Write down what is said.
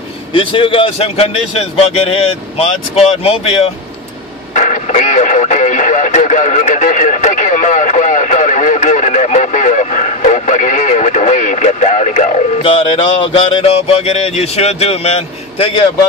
You still got some conditions, Buckethead. Mod Squad Mobile. Yeah, 410, you see I still got some conditions. Take care, Mod Squad sounding real good in that mobile. Old Buckethead with the wave got down and gone. Got it all, Buckethead. You sure do, man. Take care, Buckethead.